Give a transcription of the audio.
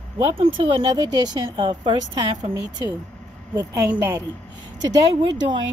Welcome to another edition of First Time for Me Too with Aunt Mattye. Today we're doing